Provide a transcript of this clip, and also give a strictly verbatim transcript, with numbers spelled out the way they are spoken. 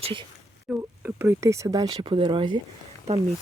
Пройтися далі по дорозі. Там мій.